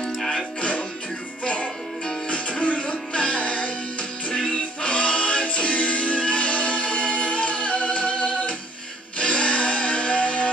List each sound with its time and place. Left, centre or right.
0.2 s music: centre
0.6 s music: left